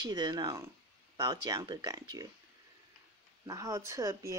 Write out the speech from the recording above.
的那种包浆的感觉，然后侧边。